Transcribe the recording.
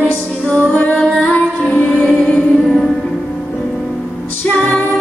See the world like you. Shine.